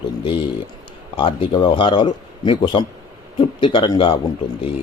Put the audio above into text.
ఉంటుంది. ఆర్థిక వ్యవహారాలు మీకు సంతృప్తికరంగా ఉంటుంది.